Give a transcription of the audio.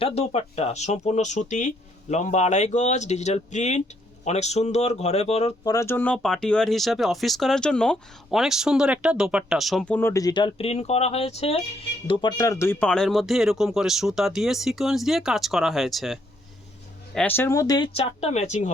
দোপাট্টা সম্পূর্ণ সুতি, লম্বা 2.5 গজ, ডিজিটাল প্রিন্ট, অনেক সুন্দর। ঘরে পরার জন্য, পার্টি ওয়্যার হিসাবে, অফিস করার জন্য অনেক সুন্দর একটা দোপাট্টা। সম্পূর্ণ ডিজিটাল প্রিন্ট করা হয়েছে। দোপাট্টার দুই পাড়ের মধ্যে এরকম করে সুতা দিয়ে, সিকোয়েন্স দিয়ে কাজ করা হয়েছে। অ্যাশের মধ্যে চারটা ম্যাচিং।